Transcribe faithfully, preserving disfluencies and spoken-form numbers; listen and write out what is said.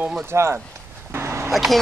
One more time. I can't.